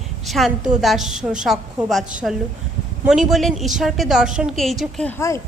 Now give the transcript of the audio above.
শান্ত, দাস্য, সখ্য, বাৎসল্য। মণি বললেন, ঈশ্বরকে দর্শন কি এই চোখে হয়?